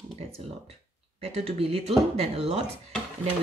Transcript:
Ooh, that's a lot. Better to be little than a lot. And then